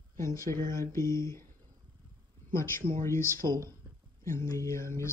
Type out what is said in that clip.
And figured I'd be much more useful in the music.